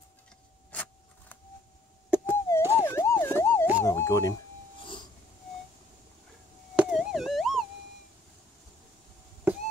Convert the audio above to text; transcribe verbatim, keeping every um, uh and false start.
Oh, we got him.